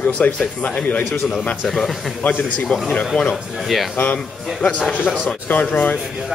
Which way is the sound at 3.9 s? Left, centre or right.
Left.